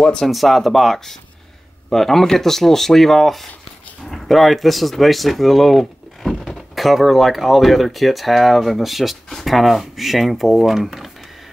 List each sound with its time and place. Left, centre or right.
0.0 s speech: centre
0.3 s speech: centre